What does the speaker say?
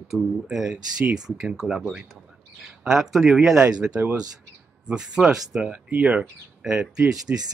To see if we can collaborate on that. I actually realized that I was the first year PhD.